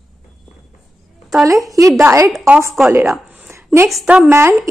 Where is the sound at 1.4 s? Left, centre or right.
Right.